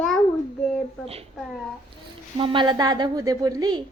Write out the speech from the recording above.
पप्पा. मम्माला दादा होऊ दे बोलली.